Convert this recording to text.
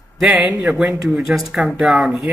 Then you're going to just come down here.